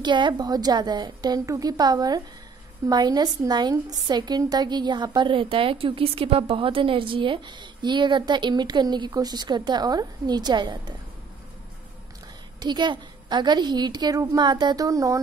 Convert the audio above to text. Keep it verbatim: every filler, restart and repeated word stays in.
क्या है, बहुत ज़्यादा है। टेन टू की power minus nine second तक ये यहाँ पर रहता है, क्योंकि इसके पास बहुत एनर्जी है। ये क्या करता है, इमिट करने की कोशिश करता है और नीचे आ जाता है। ठीक है, अगर हीट के रूप में आता है तो नॉन।